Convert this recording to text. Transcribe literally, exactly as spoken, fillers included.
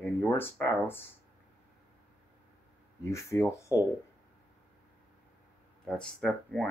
In your spouse, you feel whole. That's step one.